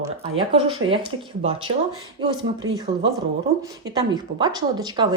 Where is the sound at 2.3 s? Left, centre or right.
Centre.